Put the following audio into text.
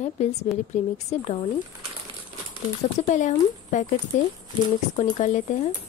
हैं Pillsbury premix से brownie. तो सबसे पहले हम पैकेट से प्रीमिक्स को निकाल लेते हैं।